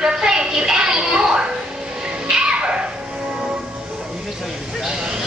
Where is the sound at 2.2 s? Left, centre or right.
Centre.